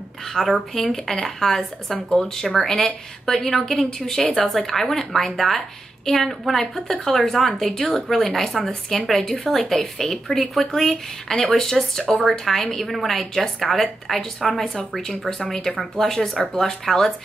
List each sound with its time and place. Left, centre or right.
0.3 s speech: centre
2.1 s a woman's voice: centre
9.2 s speech: centre
9.5 s a woman's voice: centre
14.8 s speech: centre